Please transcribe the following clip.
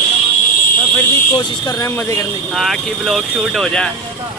तो फिर भी कोशिश कर रहे हैं मजे करने की। हाँ कि ब्लॉग शूट हो जाए।